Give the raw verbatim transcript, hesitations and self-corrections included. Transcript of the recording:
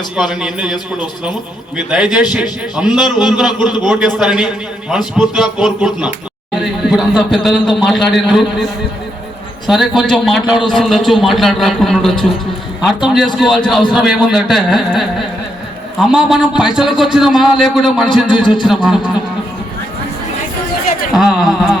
చేసుకోవాలని ఎన్నో చేసుకుంటూ వస్తున్నాము. మీరు దయచేసి అందరూ ఉంగరం గుర్తు ఓటేస్తారని మనస్ఫూర్తిగా కోరుకుంటున్నా. ఇప్పుడు అంతా పెద్దలంతా మాట్లాడినరు. సరే, కొంచెం మాట్లాడొస్తుండొచ్చు, మాట్లాడరాకుండా ఉండొచ్చు. అర్థం చేసుకోవాల్సిన అవసరం ఏముందంటే, అమ్మా, మనం పైసలకు వచ్చినామా లేకుంటే మనిషిని చూసి వచ్చినామా? ఆ.